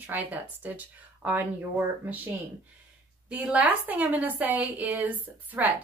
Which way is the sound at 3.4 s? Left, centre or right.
Centre.